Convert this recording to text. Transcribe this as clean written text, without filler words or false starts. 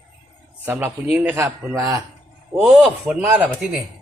สำหรับผู้หญิงนะครับคุณว่า โอ้ฝนมาแล้วบัดที่นี่